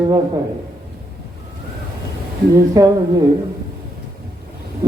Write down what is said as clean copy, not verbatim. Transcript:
आहे. देशामध्ये.